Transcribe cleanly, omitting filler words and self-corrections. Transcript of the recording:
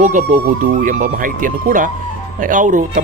ಹೋಗಬಹುದು ಎಂಬ ಮಾಹಿತಿಯನ್ನು ಕೂಡ ಅವರು ತಮ್ಮ.